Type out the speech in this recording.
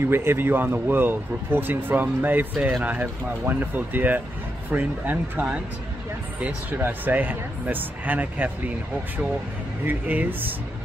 Wherever you are in the world, reporting from Mayfair, and I have my wonderful dear friend and client, yes, should I say, yes. Miss Hannah Kathleen Hawkshaw, who is